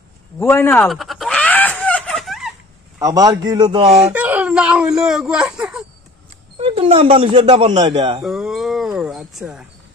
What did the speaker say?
গুয়াইনাল। আবার কি হলো তোর? নাম হইলো গুয়াইনাল। এটা নাম মানুষের ব্যাপার না এটা। ও আচ্ছা।